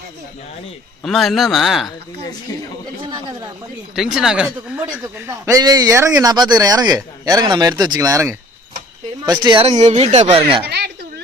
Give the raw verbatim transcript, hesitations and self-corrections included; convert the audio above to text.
அம்மா என்னம்மா டென்ஷன் ஆக? வை வை, இறங்கு, நான் பாத்துக்கிறேன். இறங்கு இறங்கு, நம்ம எடுத்து வச்சுக்கலாம். இறங்கு, ஃபர்ஸ்ட் இறங்கு. வீட்டை பாருங்க.